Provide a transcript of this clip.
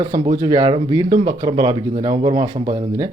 സംഭവിച്ച വ്യാഴം വീണ്ടും വക്രം പ്രാപിക്കുന്നു നവംബർ മാസം 11-ന്.